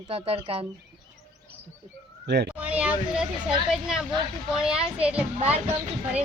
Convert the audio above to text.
તડકાનું. પાણી આવતું નથી. સરપંચના બોરથી પાણી આવે છે એટલે બાર ગામથી ભરી.